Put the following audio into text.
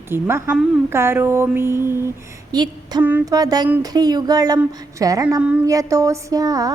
కిమహం కరోమి. ఇత్థం త్వదంఘ్రియుగళం శరణం యతోస్య.